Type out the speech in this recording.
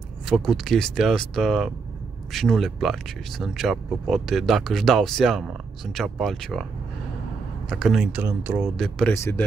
Făcut chestia asta și nu le place și să înceapă, poate, dacă își dau seama, să înceapă altceva. Dacă nu intră într-o depresie de